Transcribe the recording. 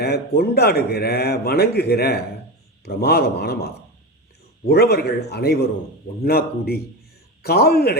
கொண்டாடுகிற வணங்குகிற பிரமாதமான மாதம். உழவர்கள் அனைவரும் ஒன்றா கூடி கால்நடை.